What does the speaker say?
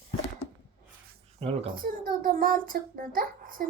Ver bakalım. Şimdi o da mantıklı da.